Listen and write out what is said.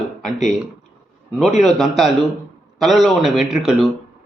అంటే నోటిలో దంతాలు, తలలో ఉన్న వెంట్రుకలు.